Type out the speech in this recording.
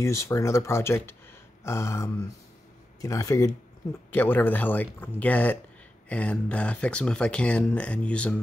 Use for another project. You know, I figured get whatever the hell I can get and fix them if I can and use them.